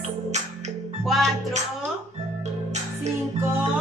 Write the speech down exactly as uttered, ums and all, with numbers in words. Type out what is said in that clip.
cuatro, cinco.